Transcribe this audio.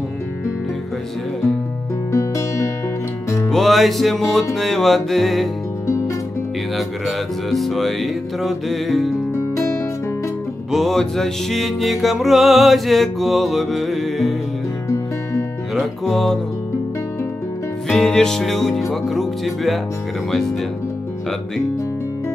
Не хозяин. Бойся мутной воды и наград за свои труды. Будь защитником розе, голуби, дракону. Видишь, люди вокруг тебя громоздят ады.